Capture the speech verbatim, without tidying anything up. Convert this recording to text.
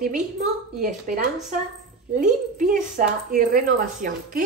Optimismo y esperanza, limpieza y renovación. ¿Qué?